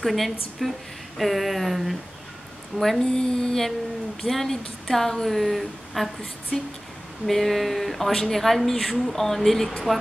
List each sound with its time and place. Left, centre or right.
0.0 s a woman's voice: centre
3.1 s a woman's voice: centre
6.5 s a woman's voice: centre
7.2 s a woman's voice: centre